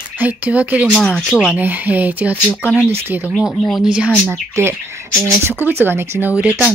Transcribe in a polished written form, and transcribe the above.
はい。というわけで、まあ、今日はね、1月4日なんですけれども、もう2時半になって、植物がね、昨日売れたん